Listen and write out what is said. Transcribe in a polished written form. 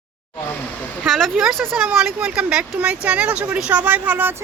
Hello viewers, আসসালামু আলাইকুম, welcome back to my channel. আশা করি সবাই ভালো আছেন।